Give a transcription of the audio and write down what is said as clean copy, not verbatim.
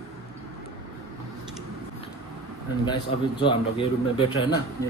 and guys, अभी जो हम लोग ये रूम में बैठ रहे हैं ना,